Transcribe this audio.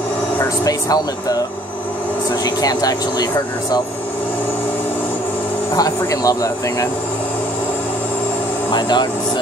Her space helmet, though, so she can't actually hurt herself. I freaking love that thing, man. My dog's